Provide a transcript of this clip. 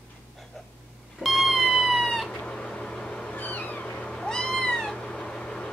(no speech)